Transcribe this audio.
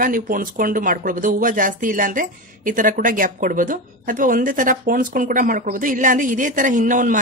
ನೀವು ಪೋಣಿಸ್ಕೊಂಡು ಮಾಡ್ಕೊಳ್ಬೋದು. ಹೂವು ಜಾಸ್ತಿ ಇಲ್ಲ ಅಂದ್ರೆ ಈ ತರ ಕೂಡ ಗ್ಯಾಪ್ ಕೊಡ್ಬೋದು, ಅಥವಾ ಒಂದೇ ತರ ಪೋಣಿಸ್ಕೊಂಡು ಕೂಡ ಮಾಡ್ಕೊಳ್ಬೋದು. ಇಲ್ಲ ಅಂದ್ರೆ ಇದೇ ತರ ಇನ್ನೂ ಒಂದು.